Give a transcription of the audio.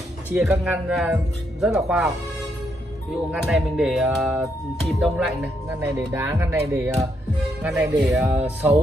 Chia các ngăn ra rất là khoa học. Ví dụ ngăn này mình để thịt đông lạnh này, ngăn này để đá, ngăn này để sấu.